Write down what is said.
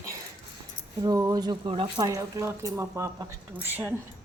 రోజు కూడా 5 o'clockకి మా పాపకి ట్యూషన్.